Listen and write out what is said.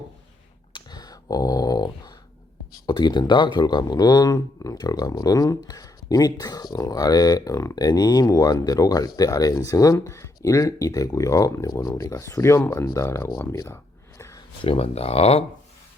어떻게 된다? 결과물은 limit R의 n이 무한대로 갈 때 R의 n승은 1이 되고요. 요거는 우리가 수렴한다라고 합니다. 수렴한다.